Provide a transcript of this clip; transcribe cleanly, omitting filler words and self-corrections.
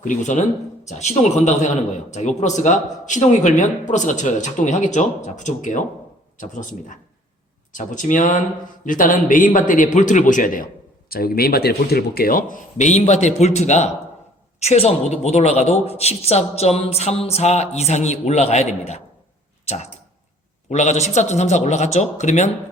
그리고서는 자, 시동을 건다고 생각하는 거예요. 자, 요 플러스가 시동이 걸면 플러스가 작동이 하겠죠. 자, 붙여볼게요. 자, 붙였습니다. 자, 붙이면 일단은 메인 배터리의 볼트를 보셔야 돼요. 자, 여기 메인 배터리 볼트를 볼게요. 메인 배터리 볼트가 최소한 못 올라가도 14.34 이상이 올라가야 됩니다. 자, 올라가죠. 14.34 올라갔죠? 그러면